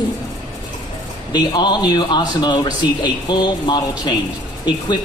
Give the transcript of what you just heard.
The all-new Asimo received a full model change, equipped.